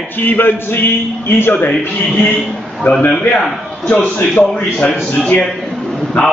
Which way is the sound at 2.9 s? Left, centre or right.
Left.